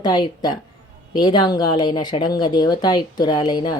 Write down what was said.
దేవతాయుక్త వేదాంగాలైన షడంగ దేవతాయుక్తురాలైన.